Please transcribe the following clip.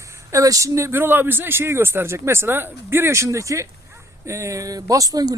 Evet, şimdi Birol abi bize şeyi gösterecek. Mesela 1 yaşındaki baston.